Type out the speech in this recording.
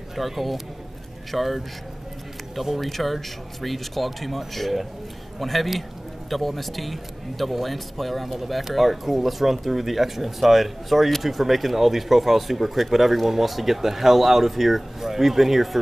Dark Hole, Charge, double Recharge, 3 just clog too much. Yeah. 1 heavy, double MST, and double Lance to play around all the back row. All right, cool. Let's run through the extra inside. Sorry, YouTube, for making all these profiles super quick, but everyone wants to get the hell out of here. Right. We've been here for